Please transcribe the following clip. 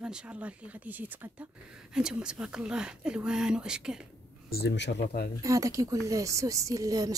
ان شاء الله اللي غادي يجي يتقدى. هانتوما تبارك الله الألوان وأشكال. المشرط هذا كيقول السوس ديال.